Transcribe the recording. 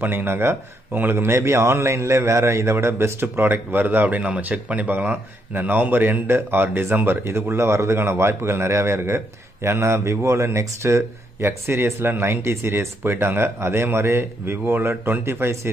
பண்ணிங்கனாக்கா உங்களுக்கு மேபி ஆன்லைனில் வேறு இதை விட பெஸ்ட்டு ப்ராடக்ட் வருதா அப்படின்னு நம்ம செக் பண்ணி பார்க்கலாம். இந்த November end R December இதுக்குள்ளே வர்றதுக்கான வாய்ப்புகள் நிறையாவே இருக்குது. ஏன்னா விவோவில் நெக்ஸ்ட்டு எக்ஸ் சீரியஸில் 90 சீரியஸ் போயிட்டாங்க. அதே மாதிரி விவோவில் 25.